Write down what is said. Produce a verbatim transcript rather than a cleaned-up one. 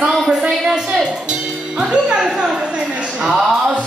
Song for saying that shit? I do got a song for saying that shit. Oh.